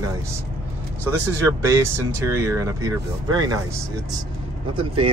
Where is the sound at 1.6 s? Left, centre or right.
Centre.